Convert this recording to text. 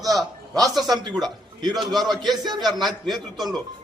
రాష్ట్ర సమితి కూడా ఈరోజు గౌరవ కేసీఆర్ గారి నేతృత్వంలో.